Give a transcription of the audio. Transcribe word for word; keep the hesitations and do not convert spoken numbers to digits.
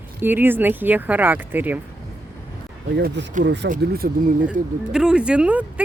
І різних є характерів. А я вже скоро зараз дивлюся, думаю, летить до тебе. Друзі, ну.